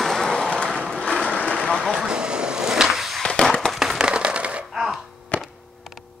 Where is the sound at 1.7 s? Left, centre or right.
Centre.